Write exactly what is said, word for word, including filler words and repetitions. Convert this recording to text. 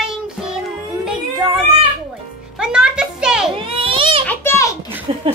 Lion King McDonald's toys, but not the same. I think.